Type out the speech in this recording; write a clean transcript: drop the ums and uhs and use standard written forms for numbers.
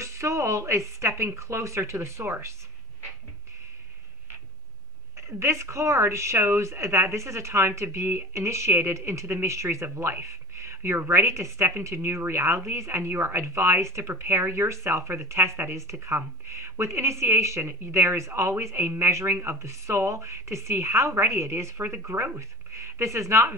Soul is stepping closer to the source. This card shows that this is a time to be initiated into the mysteries of life. You're ready to step into new realities, and you are advised to prepare yourself for the test that is to come. With initiation, there is always a measuring of the soul to see how ready it is for the growth. This is not